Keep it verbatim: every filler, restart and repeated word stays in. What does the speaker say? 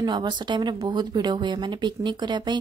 ନୂଆବର୍ଷ ଟାଇମ୍ରେ ବହୁତ ଭିଡ଼ ହୁଏ, ମାନେ ପିକନିକ୍ କରିବା ପାଇଁ।